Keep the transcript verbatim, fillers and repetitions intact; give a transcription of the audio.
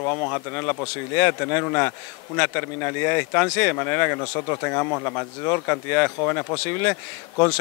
Vamos a tener la posibilidad de tener una, una terminalidad de distancia, de manera que nosotros tengamos la mayor cantidad de jóvenes posible.